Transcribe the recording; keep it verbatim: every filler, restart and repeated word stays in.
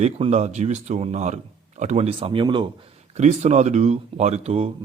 లేకుండా జీవిస్తూ ఉన్నారు. అటువంటి సమయంలో క్రీస్తునాథుడు వారితో.